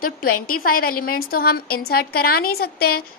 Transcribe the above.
तो 25 एलिमेंट्स तो हम इंसर्ट करा नहीं सकते हैं।